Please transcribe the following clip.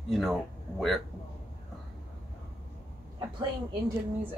You know, where... I'm playing into the music.